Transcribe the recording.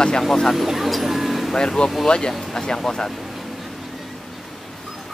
Kasih angpau satu. Bayar 20 aja, kasih angpau satu.